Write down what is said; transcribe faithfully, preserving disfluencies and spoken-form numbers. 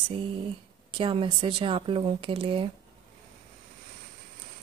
सी क्या मैसेज है आप लोगों के लिए।